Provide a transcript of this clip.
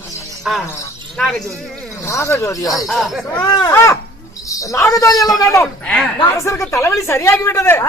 நாகஜோதி. நாகஜோதியா? நாகஜோதி எல்லாம் வேண்டாம். அரசருக்கு தலைவலி சரியாகி விட்டது.